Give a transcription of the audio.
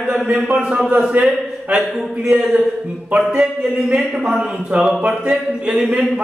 The members of the set as quickly as प्रत्येक element भन्नुहुन्छ। अब प्रत्येक एलिमेन्ट।